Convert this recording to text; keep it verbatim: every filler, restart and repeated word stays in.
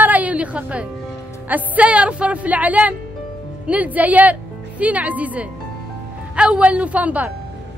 ṛṛay اللي خاقن. السير في الإعلام نالجزائر ثين عزيزة. أول نوفمبر.